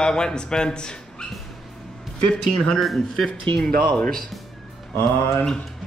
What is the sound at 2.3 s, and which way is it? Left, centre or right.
Speech, left.